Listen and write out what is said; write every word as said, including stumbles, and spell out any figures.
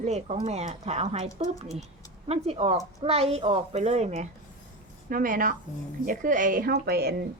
เลขของแม่ถ้าเอาให้ปุ๊บนี่ มันสิออกไล่ออกไปเลยแหม่ เนาะแม่เนาะ แม่น อย่าคือไอ้เฮาไปอัน